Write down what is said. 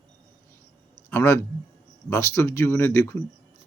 আমরা বাস্তব জীবনে দেখুন।